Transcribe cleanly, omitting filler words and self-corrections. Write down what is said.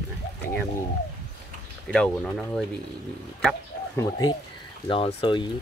Này, anh em nhìn cái đầu của nó hơi bị chóc một tí do sơ ý.